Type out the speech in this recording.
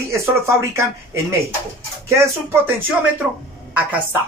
Esto lo fabrican en México. ¿Qué es un potenciómetro? Acá está.